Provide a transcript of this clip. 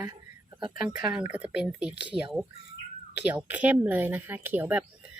แล้วก็ข้างๆก็จะเป็นสีเขียว เขียวเข้มเลยนะคะ เขียวแบบ